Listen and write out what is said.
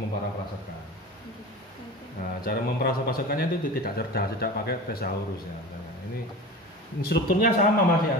Memparafrasekan. Nah, cara memparafrasekannya itu tidak cerdas, tidak pakai tesaurus ya. Nah, ini strukturnya sama Mas ya.